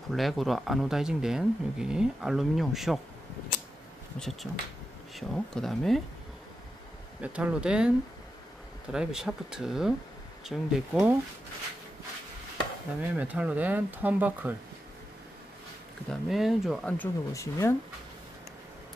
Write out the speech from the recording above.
블랙으로 anodizing 된 여기 알루미늄 쇼 보셨죠? 쇼. 그 다음에 메탈로 된 드라이브 샤프트 적용되어 있고, 그 다음에 메탈로 된 turnbuckle, 그 다음에 저 안쪽에 보시면.